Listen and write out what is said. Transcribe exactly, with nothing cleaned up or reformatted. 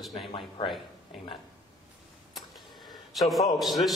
Name I pray. Amen. So folks, this